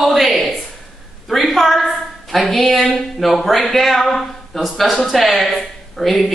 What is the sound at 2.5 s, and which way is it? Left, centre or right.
Speech, centre.